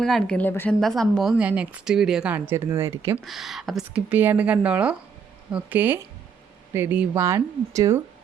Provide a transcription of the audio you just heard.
കാണിക്കുന്നില്ല, പക്ഷെ എന്താ സംഭവം ഞാൻ നെക്സ്റ്റ് വീഡിയോ കാണിച്ചു തരുന്നതായിരിക്കും. അപ്പോൾ സ്കിപ്പ് ചെയ്യാണ്ട് കണ്ടോളൂ. Okay, ready, 1 2.